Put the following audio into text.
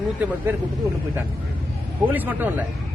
150 பேர் கூப்பிட்டு உள்ள போயிட்டாங்க. போலீஸ் மட்டும் இல்ல.